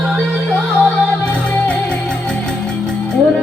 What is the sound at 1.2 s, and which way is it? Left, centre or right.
Music, centre.